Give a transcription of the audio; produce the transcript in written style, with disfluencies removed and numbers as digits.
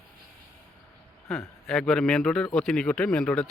হ্যাঁ, একবারে মেন রোডের অতি নিকটে, মেন রোডের।